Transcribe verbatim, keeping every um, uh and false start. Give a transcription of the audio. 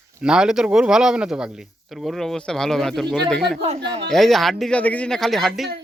না হলে তোর গরু ভালো হবে না তো পাগলি, তোর গরুর অবস্থা ভালো হবে না। তোর গরু দেখি না, এই যে হাড্ডিটা দেখেছিস না, খালি হাড্ডি।